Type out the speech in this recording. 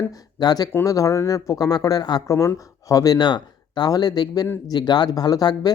গাছে কোনো ধরনের পোকামাকড়ের আক্রমণ হবে না। তাহলে দেখবেন যে গাছ ভালো থাকবে।